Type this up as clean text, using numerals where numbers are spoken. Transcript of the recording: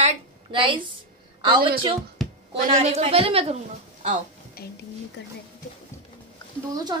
Guys आओ बच्चों, कौन आ रही है? पहले मैं करूंगा। आओ। एंडिंग नहीं करना है दोनों।